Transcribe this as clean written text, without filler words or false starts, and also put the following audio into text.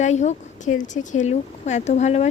যাই হোক, খেলছে খেলুক, এত ভালোবাসা।